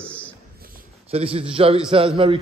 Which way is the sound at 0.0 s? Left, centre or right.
Centre.